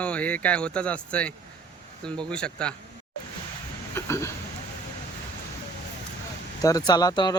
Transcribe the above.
हे काय होतच असतंय, तुम्ही बघू शकता. तर चला तर.